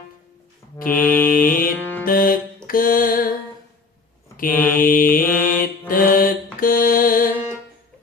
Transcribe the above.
Ketaka Ketaka.